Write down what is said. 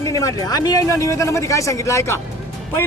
मारले. आम्ही या निवेदनामध्ये काय सांगितलं ऐका.